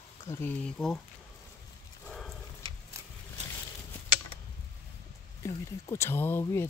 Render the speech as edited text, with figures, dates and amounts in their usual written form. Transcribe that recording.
그리고 여기도 있고 저 위에.